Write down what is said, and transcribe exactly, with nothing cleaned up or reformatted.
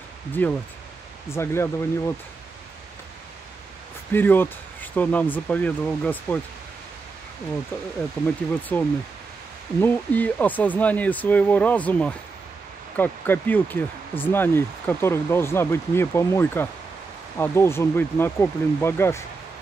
Делать. Заглядывание вот вперед, что нам заповедовал Господь. Вот это мотивационный. Ну и осознание своего разума, как копилки знаний, в которых должна быть не помойка, а должен быть накоплен багаж.